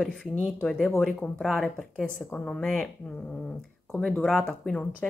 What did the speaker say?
Rifinito e devo ricomprare perché secondo me come durata qui non c'è.